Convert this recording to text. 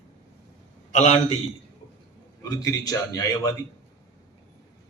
అలాంటి వృత్తిరీత్యా న్యాయవాది.